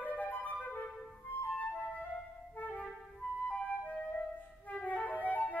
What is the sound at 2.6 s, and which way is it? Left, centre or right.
Clarinet, left.